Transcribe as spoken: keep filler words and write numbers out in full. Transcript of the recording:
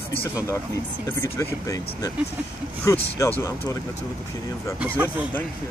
Is er vandaag niet? Heb ik het weggepaint? Nee. Goed, ja, zo antwoord ik natuurlijk op geen één vraag. Maar zeer veel dank.